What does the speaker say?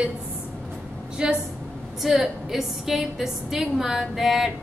It's just to escape the stigma that